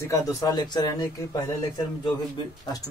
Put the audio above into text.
का दूसरा लेक्चर, यानी कि पहले लेक्चर में जो भी।